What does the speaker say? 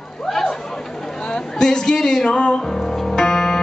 Let's get it on.